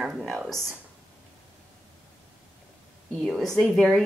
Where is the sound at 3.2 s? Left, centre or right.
Centre.